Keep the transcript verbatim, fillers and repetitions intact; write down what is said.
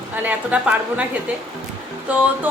মানে এতটা পারবো না খেতে। তো।